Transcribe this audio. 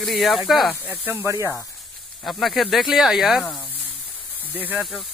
रही है आपका? एकदम बढ़िया। अपना खेत देख लिया यार? हाँ, देख रहा तो।